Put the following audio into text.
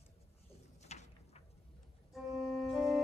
(no speech)